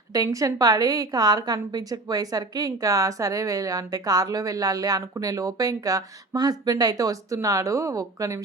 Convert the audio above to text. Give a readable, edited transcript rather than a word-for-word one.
Tension పడి car కనిపించకపోయేసరికి ఇంకా సరే అంటే కార్లో వెళ్ళాలిలే అనుకునే లోపే ఇంకా మా హస్బెండ్ అయితే వస్తున్నాడు. ఒక్క నిమిషం.